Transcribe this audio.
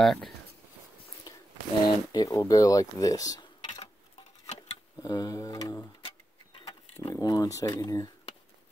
Back, and it will go like this. Give me 1 second here.